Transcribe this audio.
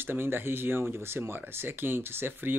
Também da região onde você mora, se é quente, se é frio.